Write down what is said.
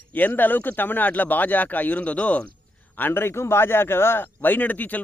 எந்த அளவுக்கு தமிழ்நாட்டில் பாஜக இருந்ததோ அன்றைக்கும் பாஜக வழிநடத்தி.